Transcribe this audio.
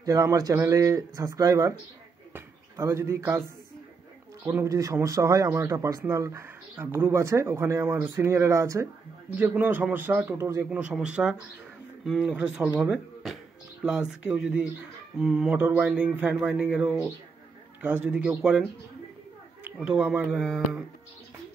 যারা আমার চ্যানেলে সাবস্ক্রাইবার, তারা যদি কাজ কোনো যদি সমস্যা হয়, আমার একটা পার্সোনাল গ্রুপ আছে, ওখানে আমার সিনিয়রেরা আছে, যে কোনো সমস্যা, টোটোর যে কোনো সমস্যা ওখানে সলভ হবে। প্লাস কেউ যদি motor winding, fan ওয়াইন্ডিংয়েরও কাজ যদি কেউ করেন, ওটাও আমার।